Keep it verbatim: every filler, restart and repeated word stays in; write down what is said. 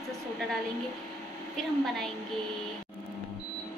Soda डालेंगे, फिर हम बनाएंगे।